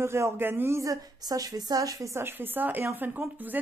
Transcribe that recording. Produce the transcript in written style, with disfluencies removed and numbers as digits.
Réorganise, ça je fais ça, je fais ça, je fais ça, et en fin de compte, vous êtes